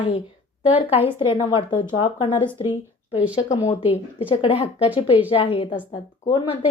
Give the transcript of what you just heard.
आहे. तर काही स्त्रियांना वाटतं जॉब करणारी स्त्री पैसे कमवते, तिच्याकडे हक्काचे पैसे आहेत असतात. कोण म्हणते?